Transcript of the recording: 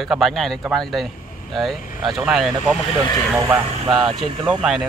Cái cặp bánh này đấy các bác đây này. Đấy, ở chỗ này nó có một cái đường chỉ màu vàng và trên cái lốp này.